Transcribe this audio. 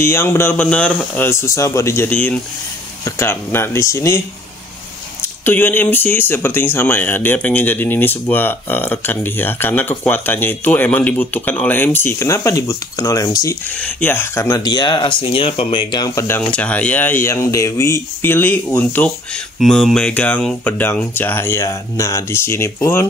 Yang benar-benar susah buat dijadiin rekan. Nah, di sini tujuan MC seperti yang sama ya, dia pengen jadiin ini sebuah rekan dia karena kekuatannya itu emang dibutuhkan oleh MC. Kenapa dibutuhkan oleh MC? Ya, karena dia aslinya pemegang pedang cahaya yang Dewi pilih untuk memegang pedang cahaya. Nah, di sini pun.